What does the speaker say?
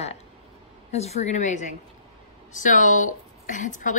That's freaking amazing. So, and it's probably